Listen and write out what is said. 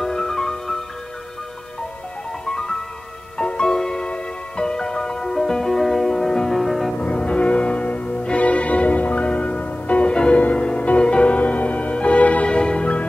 (no speech)